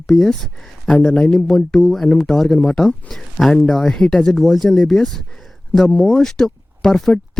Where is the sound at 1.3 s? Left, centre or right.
Centre.